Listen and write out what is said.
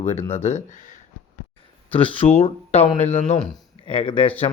വരുന്നത്. തൃശ്ശൂർ ടൗണിൽ നിന്നും ഏകദേശം